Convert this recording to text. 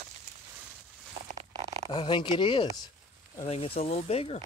I think it is. I think it's a little bigger.